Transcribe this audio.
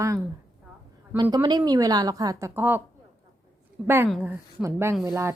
าง มันก็ไม่ได้มีเวลาหรอกค่ะ แต่ก็ แบ่งค่ะเหมือนแบ่งเวลา